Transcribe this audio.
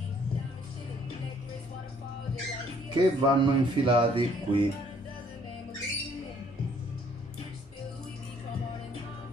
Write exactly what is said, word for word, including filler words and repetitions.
che vanno infilati qui.